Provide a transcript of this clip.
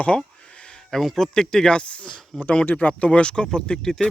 এবং প্রত্যেকটি গাছ মোটামুটি প্রাপ্তবয়স্ক, প্রত্যেকটিতে।